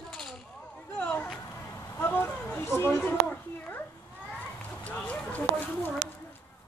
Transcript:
Here you go. How about, do you see anything over here? Let's go find some more, right over here.